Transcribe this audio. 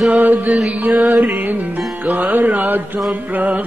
Sadık yarim kara toprak.